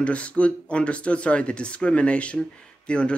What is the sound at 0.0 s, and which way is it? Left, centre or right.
Speech, left.